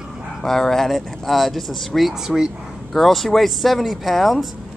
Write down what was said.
While we're at it. Just a sweet, sweet girl. She weighs 70 pounds.